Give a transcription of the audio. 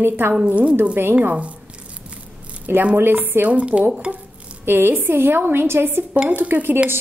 Ele tá unindo bem, ó. Ele amoleceu um pouco. Esse realmente é esse ponto que eu queria.